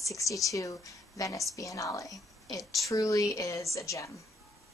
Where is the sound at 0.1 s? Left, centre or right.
Left.